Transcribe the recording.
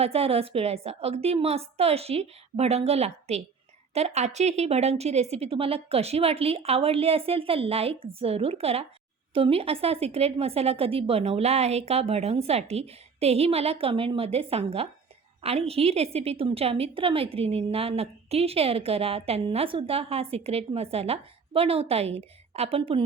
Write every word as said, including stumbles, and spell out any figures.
रस पिळायचा. अगदी मस्त अशी भडंग लागते. तर आजची ही भडंगची रेसिपी तुम्हाला कशी वाटली, आवडली असेल तर लाईक जरूर करा. तुम्ही असा सिक्रेट मसाला कधी बनवला आहे का भडंगसाठी, तेही मला कमेंटमध्ये सांगा. आणि ही रेसिपी तुमच्या मित्रमैत्रिणींना नक्की शेअर करा, त्यांनासुद्धा हा सिक्रेट मसाला बनवता येईल. आपण पुन्हा.